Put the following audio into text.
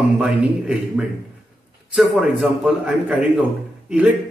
Combining element. So for example, I am carrying out